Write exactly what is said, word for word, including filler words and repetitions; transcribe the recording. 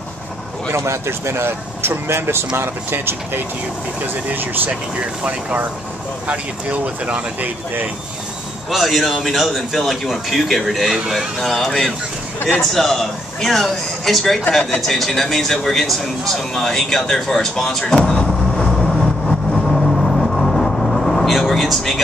You know, Matt, there's been a tremendous amount of attention paid to you because it is your second year in Funny Car. How do you deal with it on a day-to-day? Well, you know, I mean, other than feeling like you want to puke every day, but no, I mean, it's, uh, you know, it's great to have the attention. That means that we're getting some, some uh, ink out there for our sponsors. You know, we're getting some ink